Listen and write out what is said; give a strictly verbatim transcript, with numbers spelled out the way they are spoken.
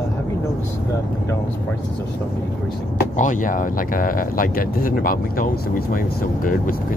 Have you noticed that McDonald's prices are slowly increasing? Oh yeah, like uh, like uh, this isn't about McDonald's. The reason why it was so good was because.